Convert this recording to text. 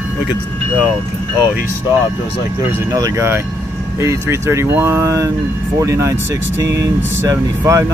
Look at, oh, he stopped. It was like there was another guy. 83.31, 49.16, 75.91.